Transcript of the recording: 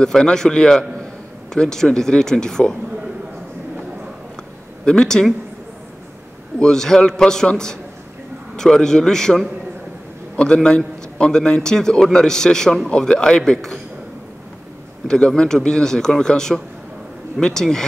The financial year 2023-24. The meeting was held pursuant to a resolution on the 19th ordinary session of the IBEC, Intergovernmental Business and Economic Council, meeting.